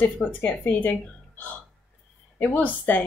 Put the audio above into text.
Difficult to get feeding. It was staying.